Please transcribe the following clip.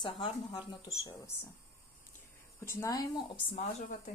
Все гарно-гарно тушилося. Починаємо обсмажувати.